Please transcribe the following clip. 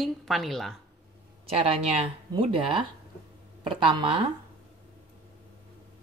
Vanila. Caranya mudah. Pertama,